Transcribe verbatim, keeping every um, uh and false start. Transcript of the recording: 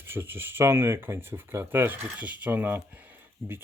Przeczyszczony, końcówka też wyczyszczona.